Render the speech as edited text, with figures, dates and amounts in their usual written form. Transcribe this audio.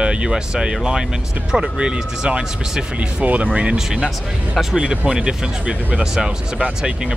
USA alignments. The product really is designed specifically for the marine industry, and that's really the point of difference with ourselves. It's about taking a